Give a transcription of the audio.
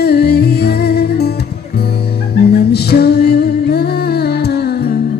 Yeah. Let me show you love.